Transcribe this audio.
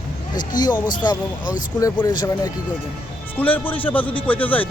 কি অবস্থা স্কুলের পরিষেবা নিয়ে, কি করবেন? স্কুলের পরিষেবা যদি কইতে যাই।